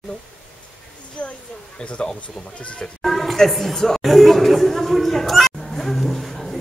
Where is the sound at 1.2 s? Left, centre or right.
Left.